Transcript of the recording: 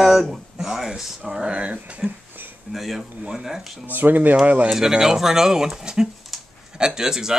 Nice. All right. And now you have one action left. Swinging the Eyelander. He's gonna go for another one. That's exactly.